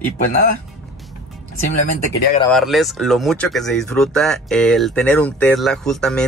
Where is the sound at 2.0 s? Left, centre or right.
Centre.